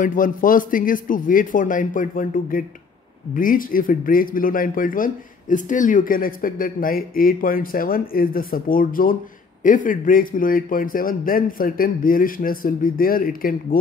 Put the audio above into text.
First thing is to wait for 9.1 to get breached. If it breaks below 9.1, still you can expect that 8.7 is the support zone. If it breaks below 8.7, then certain bearishness will be there. It can go